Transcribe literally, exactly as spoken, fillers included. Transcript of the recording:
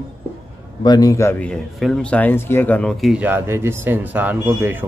बनी का भी है। फिल्म साइंस की एक अनोखी ईजाद है जिससे इंसान को बेशुमार।